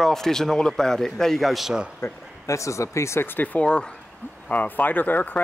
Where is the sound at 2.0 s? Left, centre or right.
Left.